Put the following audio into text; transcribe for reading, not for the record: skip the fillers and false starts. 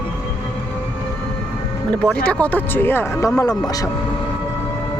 মানে বডিটা কত লম্বা লম্বা সব।